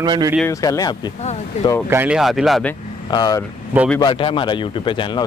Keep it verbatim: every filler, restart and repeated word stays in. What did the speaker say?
Mind video use कर लें आपकी? हाँ, तो काइंडली हाथ हिला दें। और बॉबी बाट है हमारा यूट्यूब पे चैनल।